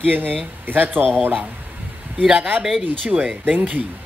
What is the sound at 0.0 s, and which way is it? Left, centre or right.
A woman's voice, right.